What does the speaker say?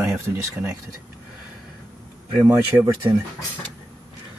I have to disconnect it. Pretty much everything.